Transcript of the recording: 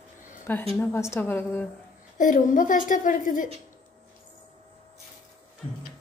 இப்போ என்ன ஃபாஸ்ட்டாக பறக்குது? அது ரொம்ப ஃபாஸ்ட்டாக பறக்குது.